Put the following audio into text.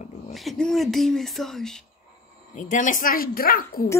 Nu mă dă mesaj. Îi dă mesaj dracu!